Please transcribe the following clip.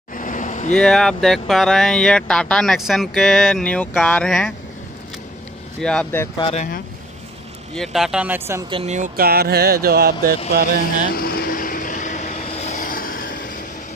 ये आप देख पा रहे हैं, ये टाटा नेक्सन के न्यू कार है। ये आप देख पा रहे हैं, ये टाटा नेक्सन के न्यू कार है जो आप देख पा रहे हैं।